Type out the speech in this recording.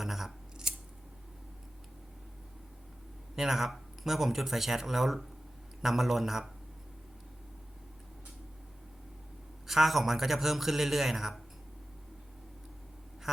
นะครับ นี่นะครับ เมื่อผมจุดไฟแช็กแล้ว นำมาลนนะครับ ค่าของมันก็จะเพิ่มขึ้นเรื่อยๆนะครับ